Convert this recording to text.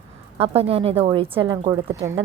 അപ്പം ഞാനിത് ഒഴിച്ചെല്ലാം കൊടുത്തിട്ടുണ്ട്.